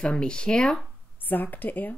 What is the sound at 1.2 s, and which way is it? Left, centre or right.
Speech, left.